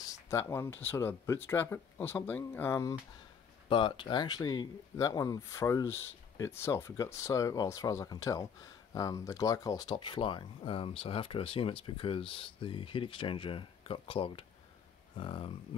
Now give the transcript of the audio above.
That one to sort of bootstrap it or something, but actually that one froze itself. It got so, well, as far as I can tell, the glycol stopped flowing, so I have to assume it's because the heat exchanger got clogged.